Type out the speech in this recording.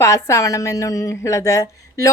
പാസ്സാവണമെന്നുള്ളത്.